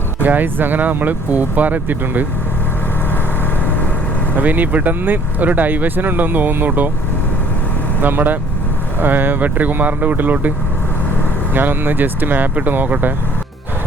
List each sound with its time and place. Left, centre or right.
0.2 s speech: right
3.6 s vehicle: left
4.4 s speech: right
8.0 s speech: right
11.5 s speech: right